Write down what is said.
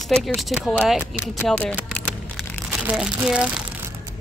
Figures to collect. You can tell they're in here.